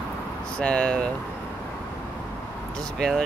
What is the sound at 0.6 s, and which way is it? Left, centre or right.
Speech, centre.